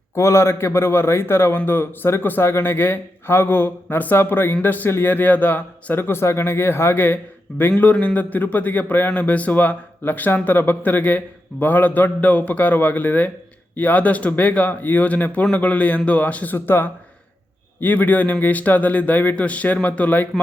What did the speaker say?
ಕೋಲಾರಕ್ಕೆ ಬರುವ ರೈತರ ಒಂದು ಸರಕು ಸಾಗಣೆಗೆ ಹಾಗೂ ನರಸಾಪುರ ಇಂಡಸ್ಟ್ರಿಯಲ್ ಏರಿಯಾದ ಸರಕು ಸಾಗಣೆಗೆ ಹಾಗೆ ಬೆಂಗಳೂರಿನಿಂದ ತಿರುಪತಿಗೆ ಪ್ರಯಾಣ ಬಯಸುವ ಲಕ್ಷಾಂತರ ಭಕ್ತರಿಗೆ ಬಹಳ ದೊಡ್ಡ ಉಪಕಾರವಾಗಲಿದೆ. ಆದಷ್ಟು ಬೇಗ ಈ ಯೋಜನೆ ಪೂರ್ಣಗೊಳ್ಳಲಿ ಎಂದು ಆಶಿಸುತ್ತಾ, ಈ ವಿಡಿಯೋ ನಿಮಗೆ ಇಷ್ಟ ಆದಲ್ಲಿ ದಯವಿಟ್ಟು ಶೇರ್ ಮತ್ತು ಲೈಕ್.